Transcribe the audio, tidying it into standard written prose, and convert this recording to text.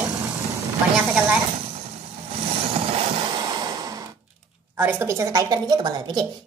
बढ़िया से चल रहा है ना। और इसको पीछे से टाइट कर दीजिए तो बंद है। देखिए।